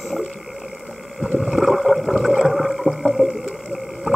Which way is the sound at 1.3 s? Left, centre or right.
Centre.